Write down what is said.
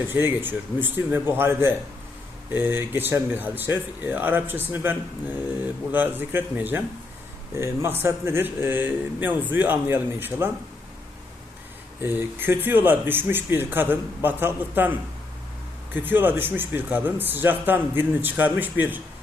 Şeyde geçiyor. Müslim ve Buhari'de geçen bir hadis-i şerif. Arapçasını ben burada zikretmeyeceğim. Maksat nedir? Mevzuyu anlayalım inşallah. Kötü yola düşmüş bir kadın bataklıktan, kötü yola düşmüş bir kadın sıcaktan dilini çıkarmış bir